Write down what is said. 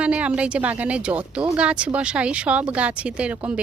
মানে আমরা এই যে বাগানে যত গাছ বসাই সব গাছই তো এরকম।